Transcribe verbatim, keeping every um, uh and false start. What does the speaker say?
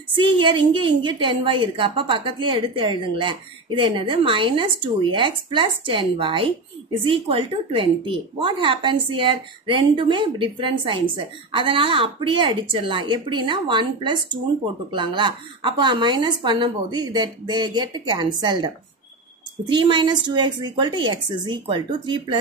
See here, இங்கே இங்கே ten Y இருக்கு. அப்போ பக்கத்துலேயே எடுத்து எழுதுங்களேன். இது என்னது? Minus two x plus ten y is equal to twenty. What happens here? ரெண்டுமே டிஃப்ரெண்ட் சைன்ஸ். அதனால அப்படியே அடிச்சிடலாம். எப்படின்னா ஒன் பிளஸ் டூன்னு போட்டுக்கலாங்களா? அப்போ மைனஸ் பண்ணும்போது that they get cancelled. three minus two x equal to x is equal to three plus.